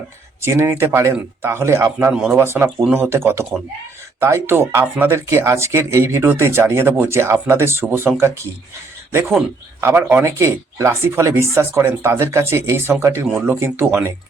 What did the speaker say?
চিনে নিতে পারেন, তাহলে আপনার মনোবাসনা পূর্ণ হতে কতক্ষণ? তাই তো আপনাদেরকে আজকের এই ভিডিওতে জানিয়ে দেবো যে আপনাদের শুভ সংখ্যা কী। দেখুন, আবার অনেকে রাশিফলে বিশ্বাস করেন, তাদের কাছে এই সংখ্যাটির মূল্য কিন্তু অনেক।